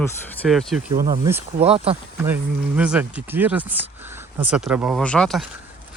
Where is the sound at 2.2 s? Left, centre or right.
Centre.